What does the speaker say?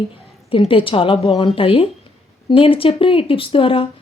తింటే చాలా బాగుంటాయి. నేను చెప్పిన ఈ టిప్స్ ద్వారా.